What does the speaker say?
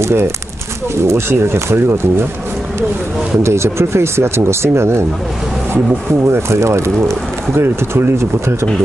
목에 옷이 이렇게 걸리거든요. 근데 이제 풀 페이스 같은 거 쓰면은 이 목 부분에 걸려가지고 고개를 이렇게 돌리지 못할 정도.